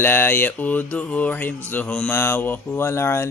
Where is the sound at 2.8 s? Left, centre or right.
Left.